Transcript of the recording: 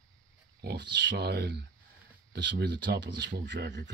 Off the side. This will be the top of the smoke jacket.